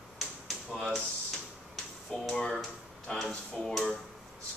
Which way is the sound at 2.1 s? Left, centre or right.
Centre.